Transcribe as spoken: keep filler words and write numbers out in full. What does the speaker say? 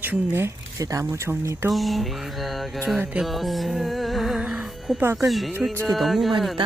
죽네. 이제 나무 정리도 해줘야 되고, 호박은 솔직히 너무 많이 따.